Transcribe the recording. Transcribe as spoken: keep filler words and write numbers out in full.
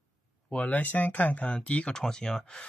我来先看看第一个创新啊。